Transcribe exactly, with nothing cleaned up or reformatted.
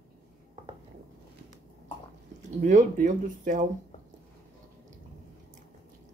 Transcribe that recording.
Meu Deus do céu.